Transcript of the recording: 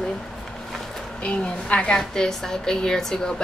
And I got this like a year or two ago, but